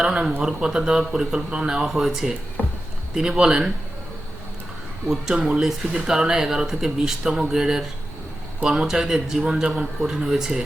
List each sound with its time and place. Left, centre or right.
0.0 s speech: centre
2.6 s a sound: left
3.2 s speech: centre
5.0 s speech: centre